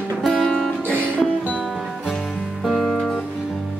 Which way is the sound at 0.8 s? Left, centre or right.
Left.